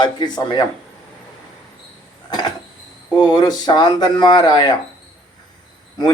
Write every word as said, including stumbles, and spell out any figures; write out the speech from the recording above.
ബാക്കി സമയം ഒരു ശാന്തന്മാരായ.